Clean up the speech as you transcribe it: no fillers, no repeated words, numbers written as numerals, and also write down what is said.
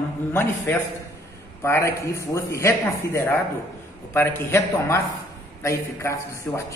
Um manifesto para que fosse reconsiderado, para que retomasse a eficácia do seu artigo.